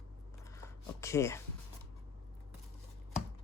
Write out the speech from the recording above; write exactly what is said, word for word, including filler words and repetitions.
โอเค